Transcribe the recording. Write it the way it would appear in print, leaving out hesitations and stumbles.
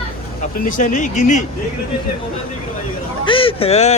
आपली निशाणी गिनी.